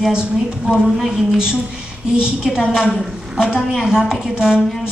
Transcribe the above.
Συνδυασμοί που μπορούν να γεννήσουν οι ήχοι και τα λόγια. Όταν η αγάπη και το όνειρο.